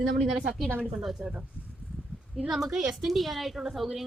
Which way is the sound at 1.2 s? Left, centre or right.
Right.